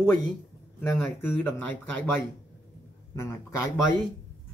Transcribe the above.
ហ្នឹងហើយ គឺតំណែងផ្កាយ3ហ្នឹងហើយ ផ្កាយ3។